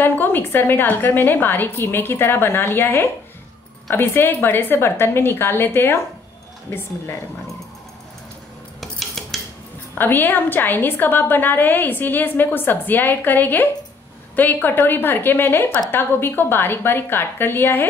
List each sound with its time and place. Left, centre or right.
0.0 s a woman's voice: left
8.8 s cutlery: centre
9.9 s a woman's voice: left